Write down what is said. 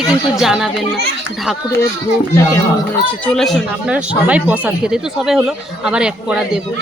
কিন্তু জানাবেন না ঠাকুরের ভোগটা কেমন হয়েছে। চলে আসুন আপনারা সবাই প্রসাদ খেতে, তো সবাই হলো, আবার এক কড়া দেবো।